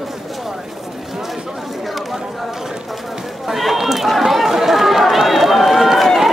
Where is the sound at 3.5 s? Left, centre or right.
Centre.